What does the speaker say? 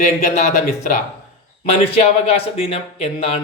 രംഗനാഥ മിശ്ര. മനുഷ്യാവകാശ ദിനം എന്നാണ്?